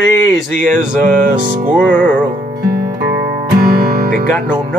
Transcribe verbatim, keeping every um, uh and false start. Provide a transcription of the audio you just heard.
Crazy as a squirrel. They got no